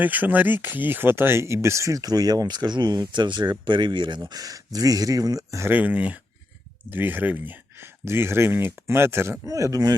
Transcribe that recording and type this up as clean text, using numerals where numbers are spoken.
Якщо на рік їй хватає і без фільтру, я вам скажу, це вже перевірено. 2 гривні, 2 гривні, 2 гривні метр. Ну, я думаю,